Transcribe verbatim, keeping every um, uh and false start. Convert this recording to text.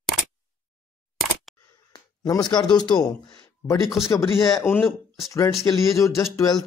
नमस्कार दोस्तों, बड़ी खुशखबरी है उन स्टूडेंट्स के लिए जो जस्ट ट्वेल्थ।